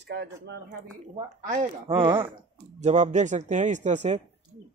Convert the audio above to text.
इसका जितना भी हुआ आएगा। हाँ, जब आप देख सकते हैं इस तरह से।